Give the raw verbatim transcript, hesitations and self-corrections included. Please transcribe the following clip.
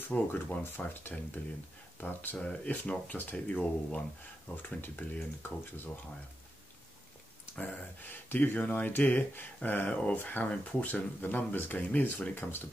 For a good one, five to ten billion. But uh, if not, just take the oral one of twenty billion cultures or higher. Uh, to give you an idea uh, of how important the numbers game is when it comes to